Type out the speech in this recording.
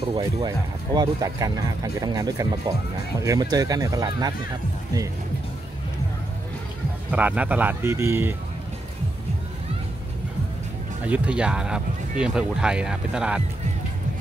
รวยด้วยนะครับเพราะว่ารู้จักกันนะฮะทางเคยทำงานด้วยกันมาก่อนนะบังเอิญมาเจอกันในตลาดนัดนะครับนี่ ตลาดนัดตลาดดีๆ อยุธยานะครับ ที่อำเภออุทัยนะครับเป็นตลาด